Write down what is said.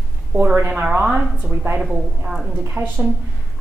Order an MRI, it's a rebatable indication.